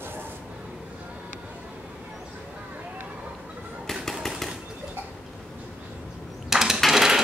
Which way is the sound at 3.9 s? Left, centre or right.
Centre.